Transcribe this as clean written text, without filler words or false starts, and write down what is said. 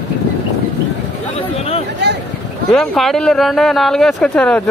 ఏం కాడీలు 2 4 వేసుకొచ్చారు.